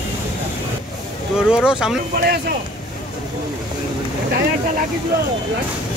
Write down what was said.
ରୁହ ରୁହ, ସାମନେ। ପଳେଇ ଆସ, ଟାୟାରଟା ଲାଗିଯିବ।